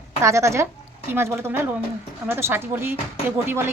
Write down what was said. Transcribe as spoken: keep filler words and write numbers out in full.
তাজা তাজা কী মাছ বলো তোমরা? আমরা তো ষাটি বলি, কেউ গটি বলে।